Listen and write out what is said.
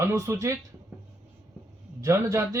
અનુસૂચિત જનજાતિ.